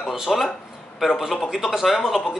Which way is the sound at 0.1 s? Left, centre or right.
Centre.